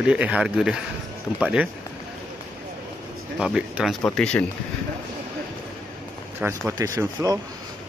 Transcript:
Dia harga dia, tempat dia. Public transportation. Transportation floor.